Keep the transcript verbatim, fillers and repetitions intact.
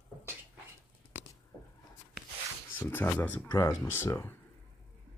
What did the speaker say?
Sometimes I surprise myself.